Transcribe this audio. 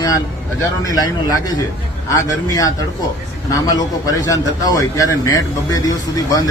આ હજારોની લાઈનો લાગે છે. આ ગરમી, આ તડકો અને આમાં લોકો પરેશાન થતા હોય ત્યારે નેટ 2 દિવસ સુધી બંધ.